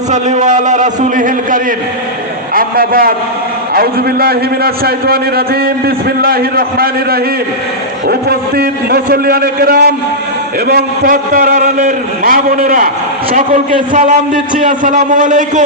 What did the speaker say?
সাল্লি আলা রাসূলিহিল কারীম। আম্মা বাদ, আউযু বিল্লাহি মিনাশ শাইতানির রাজিম, বিসমিল্লাহির রহমানির রহিম। উপস্থিত মুসল্লিয়ানে কেরাম এবং পর্দার আড়ালের মা বোনেরা, সকলকে সালাম দিচ্ছি, আসসালামু আলাইকুম।